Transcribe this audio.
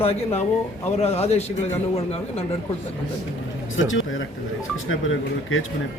ನಾವು ಅವರ ಆದೇಶಗಳಿಗೆ ಅನುಗುಣವಾಗಿ ನಾವು ನಡ್ಕೊಳ್ತಕ್ಕಂಥದ್ದು. ಸಚಿವ ತಯಾರಾಗ್ತಿದ್ದಾರೆ ಕೃಷ್ಣ ಬೈರೇಗೌಡರು, KH Muniyappa.